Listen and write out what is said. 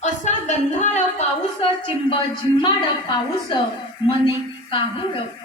असा गंधाळ पाऊस, चिंब झिम्माड पाऊस, मने काहूर.